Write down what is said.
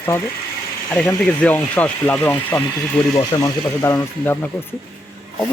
হবে। আর এখান থেকে যে অংশ আসবে, লাভের অংশ, আমি কিছু গরিব অসহায় মানুষের পাশে দাঁড়ানোর চিন্তা ভাবনা করছি।